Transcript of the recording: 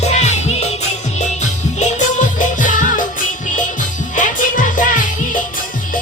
একই দেশি, হিন্দু মুসলিম সম্প্রীতি, একই ভাষা একই।